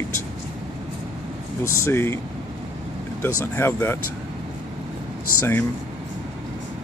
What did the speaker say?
You'll see it doesn't have that same.